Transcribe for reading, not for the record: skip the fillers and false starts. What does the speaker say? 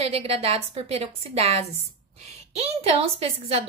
Degradados por peroxidases. Então, os pesquisadores